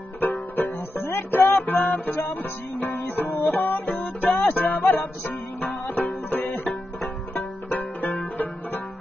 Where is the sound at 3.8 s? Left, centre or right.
Left.